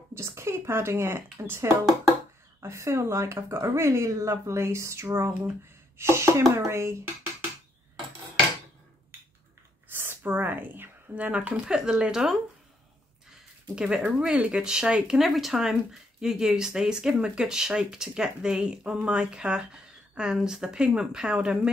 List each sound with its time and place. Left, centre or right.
0.1 s speech: right
9.8 s a sound: right
11.7 s speech: centre
13.7 s speech: centre